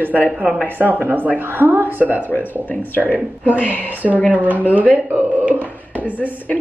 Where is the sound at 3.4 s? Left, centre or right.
Left.